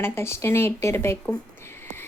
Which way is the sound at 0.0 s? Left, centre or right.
Left.